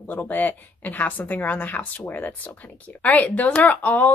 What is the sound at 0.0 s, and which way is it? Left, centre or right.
Speech, left.